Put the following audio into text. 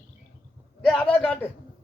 டேய் அதான் காட்டு.